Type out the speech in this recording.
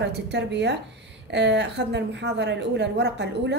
التربية. أخذنا المحاضرة الأولى، الورقة الأولى.